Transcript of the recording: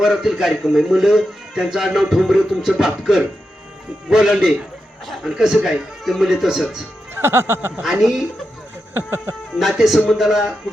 परिवारातील कार्यक्रम आहे. म्हणलं त्यांचं आडनाव ठोंबरे, तुमचं भापकर गोलांडे, आणि कसं काय? ते म्हणले तसंच. आणि नातेसंबंधाला.